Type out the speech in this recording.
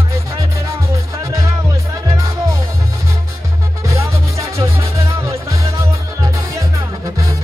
Está enredado, está enredado, está enredado. Cuidado, muchachos, está enredado la pierna.